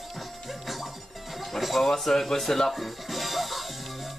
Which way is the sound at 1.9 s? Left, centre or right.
Centre.